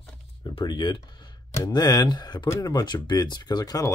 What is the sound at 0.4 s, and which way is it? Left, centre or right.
Speech, left.